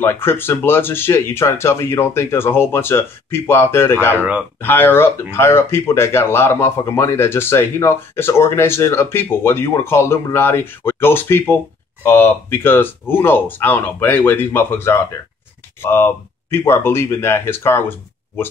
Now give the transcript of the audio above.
Like Crips and Bloods and shit. You trying to tell me you don't think there's a whole bunch of people out there that got higher up people that got a lot of motherfucking money that just say, you know, it's an organization of people, whether you want to call Illuminati or ghost people, because who knows? I don't know. But anyway, these motherfuckers are out there. People are believing that his car was